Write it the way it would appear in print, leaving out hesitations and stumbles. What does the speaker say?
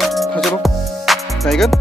हाँ चलो टाइगर।